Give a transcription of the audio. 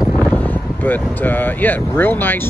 But yeah, real nice.